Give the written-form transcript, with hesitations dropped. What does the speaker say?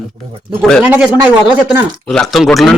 నువ్వు గుడ్డలైనా చేసుకుంటా అవి వదలో చెప్తున్నాను. రక్తం గుడ్ల.